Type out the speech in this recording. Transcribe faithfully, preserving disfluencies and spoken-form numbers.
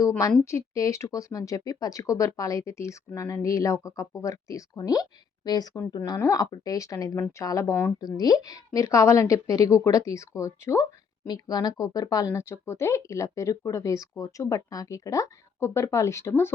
మంచి టేస్ట్ కోసం అని చెప్పి పచ్చి కొబ్బరి పాలు అయితే తీసుకున్నానండి. ఇలా ఒక కప్పు వరకు తీసుకొని వేసుకుంటున్నాను. అప్పుడు టేస్ట్ అనేది మనకు చాలా బాగుంటుంది. మీరు కావాలంటే పెరుగు కూడా తీసుకోవచ్చు. మీకు కనుక కొబ్బరి పాలు నచ్చకపోతే ఇలా పెరుగు కూడా వేసుకోవచ్చు. బట్ నాకు ఇక్కడ కొబ్బరి పాలు ఇష్టము.